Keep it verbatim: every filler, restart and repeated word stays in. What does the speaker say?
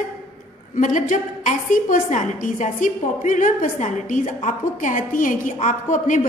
मतलब जब ऐसी पर्सनालिटीज़, ऐसी पॉपुलर पर्सनालिटीज़ आपको कहती हैं कि आपको अपने।